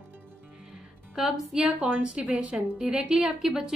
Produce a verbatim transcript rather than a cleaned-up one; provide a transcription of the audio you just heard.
कब्ज या constipation directly आपके बच्चे।